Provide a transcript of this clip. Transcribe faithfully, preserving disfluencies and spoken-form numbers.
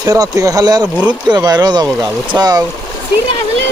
সেরাত থেকে খালি আর ভুরুত করে বাইরে যাবো গা, বুঝছাও?